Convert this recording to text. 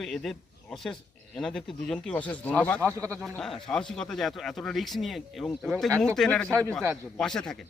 এদের অশেষ, এনাদেরকে দুজনকে অশেষ ধন্যবাদ। সাহসিকতার জন্য। হ্যাঁ, সাহসিকতা যে এতটা রিস্ক নিয়ে এবং প্রত্যেক মুহূর্তে এনারা কিন্তু সার্ভিস দেওয়ার জন্য। পাশে থাকেন।